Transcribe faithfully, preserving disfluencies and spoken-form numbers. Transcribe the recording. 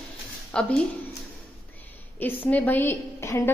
अभी इसमें भाई हैंडल।